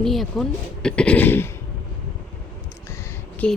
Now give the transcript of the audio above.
উনি এখন।